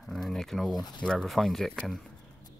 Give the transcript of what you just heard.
And then they can all, whoever finds it can